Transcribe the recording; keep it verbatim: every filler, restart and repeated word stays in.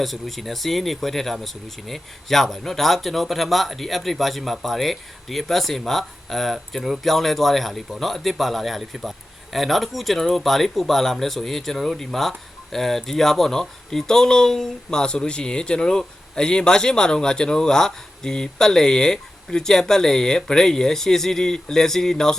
ဆိုလို့ရှိရင်စာရင်းတွေခွဲထည့်ထားမယ်ဆိုလို့ရှိရင်ရပါတယ်နော်ဒါကကျွန်တော်ပထမဒီ update version မှာပါတဲ့ဒီအပတ်စဉ်မှာအဲကျွန်တော်တို့ပြောင်းလဲသွားတဲ့ဟာလေးပေါ့နော်အသစ်ပါလာတဲ့ဟာလေးဖြစ်ပါတယ်အဲနောက်တစ်ခုကျွန်တော်တို့ဘာလေးပိုပါလာမလဲဆိုရင်ကျွန်တော်တို့ဒီမှာအဲဒီဟာပေါ့နော်ဒီသုံးလုံးမှာဆိုလို့ရှိရင်ကျွန်တော်တို့အရင် version မှာတော့ကကျွန်တော်တို့ကဒီပတ်လည်ရဲ့ပြီးတော့ကြံပတ်လည်ရဲ့ brake ရဲ့ရှေ့စီးဒီအလယ်စီးဒီနောက်